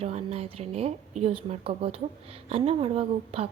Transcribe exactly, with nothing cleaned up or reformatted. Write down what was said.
ಅನ್ನ ಇದ್ರೇ ಯೂಸ್ ಮಾಡ್ಕೋಬೋದು. ಅನ್ನ ಮಾಡುವಾಗ ಉಪ್ಪು.